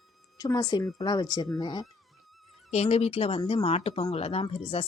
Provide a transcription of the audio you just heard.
சும்மா சிம்பிளாக வச்சுருந்தேன். எங்கள் வீட்டில் வந்து மாட்டு பொங்கலை தான் பெருசாக.